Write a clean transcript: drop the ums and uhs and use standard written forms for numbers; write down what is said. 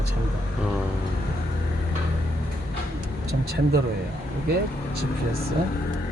챔버. 좀 챔더로예요. 이게 GPS.